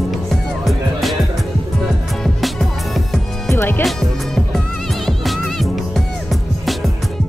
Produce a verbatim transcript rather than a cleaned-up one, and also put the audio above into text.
You like it?